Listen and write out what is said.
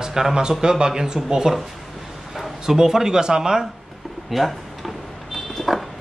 Sekarang masuk ke bagian subwoofer. Subwoofer juga sama ya.